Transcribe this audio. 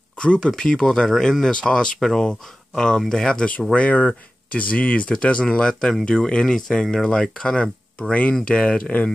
Group of people that are in this hospital. They have this rare disease that doesn't let them do anything. They're like kind of brain dead, and